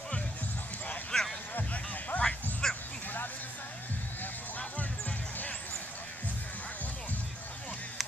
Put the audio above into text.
Left, right, left.